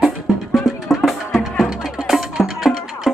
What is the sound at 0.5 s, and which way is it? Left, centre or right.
Music, centre.